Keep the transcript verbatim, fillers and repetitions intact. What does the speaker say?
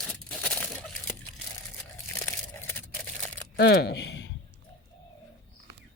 Mm.